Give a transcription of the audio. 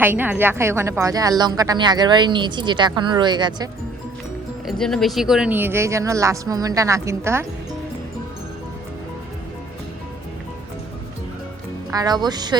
খাই না, আর যা খাই ওখানে পাওয়া যায়। আর লঙ্কাটা আমি আগের বারই নিয়েছি, যেটা এখনও রয়ে গেছে, এর জন্য বেশি করে নিয়ে যাই যেন লাস্ট মোমেন্টটা না কিনতে হয়। আর অবশ্যই।